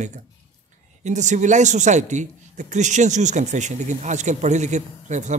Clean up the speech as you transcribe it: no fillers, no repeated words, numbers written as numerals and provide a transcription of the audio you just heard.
का। In the civilized society the Christians use confession, लेकिन आजकल पढ़े लिखे।